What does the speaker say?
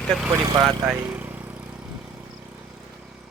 एकटकपणे पाहत आहे.